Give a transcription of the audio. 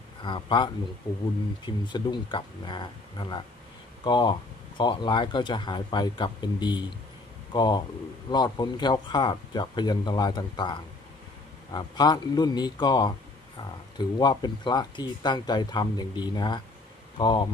พระหลวงปู่บุญพิมพ์สะดุ้งกลับนะฮะนั่นแหละ ก็เคราะห์ร้ายก็จะหายไปกลับเป็นดี ก็รอดพ้นแคล้วคลาดจากพยันตรายต่างๆพระรุ่นนี้ก็ ถือว่าเป็นพระที่ตั้งใจทำอย่างดีนะ ก็